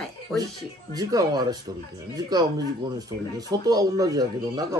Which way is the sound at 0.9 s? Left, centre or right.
Centre.